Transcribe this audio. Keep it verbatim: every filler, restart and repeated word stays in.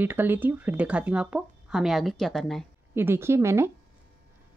कर लेती हूँ, फिर दिखाती हूँ आपको हमें आगे क्या करना है। ये देखिए मैंने।